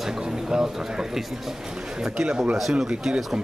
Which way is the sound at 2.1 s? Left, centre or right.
Centre.